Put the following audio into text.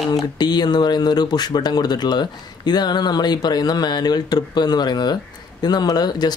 നമുക്ക് ടി എന്ന് പറയുന്ന ഒരു പുഷ് ബട്ടൺ കൊടുത്തിട്ടുള്ളത്. ഇതാണ് നമ്മൾ ഈ പറയുന്ന മാനുവൽ ട്രിപ്പ് എന്ന് പറയുന്നത്. ഇത് നമ്മൾ ജസ്റ്റ്